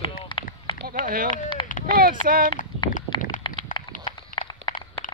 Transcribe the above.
Up that hill. Come on, Sam.